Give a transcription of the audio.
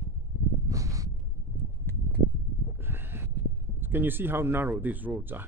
Can you see how narrow these roads are?